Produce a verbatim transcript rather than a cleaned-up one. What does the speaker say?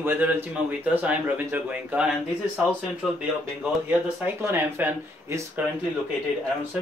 Weather Ultima with us. I am Ravindra Goenka and this is South Central Bay of Bengal. Here the cyclone Amphan is currently located around.